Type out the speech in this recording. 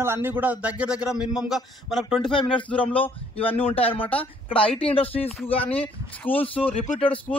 అన్ని కూడా దగ్గర దగ్గర మినిమం గా మనకు 25 మినిట్స్ దూరంలో ఇవన్నీ ఉంటాయన్నమాట. ఇక్కడ IT industries కానీ, schools, reputed schools.